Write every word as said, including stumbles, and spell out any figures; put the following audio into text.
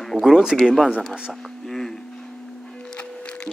Ubwo rero nsigaye mbanza nkasaka.